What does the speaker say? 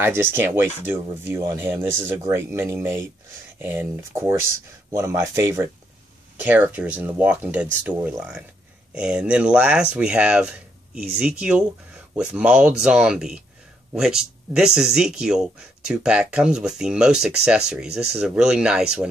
I just can't wait to do a review on him. This is a great Minimate, and of course, one of my favorite characters in the Walking Dead storyline. And then last we have Ezekiel with Mauled Zombie, which this Ezekiel 2-pack comes with the most accessories. This is a really nice one.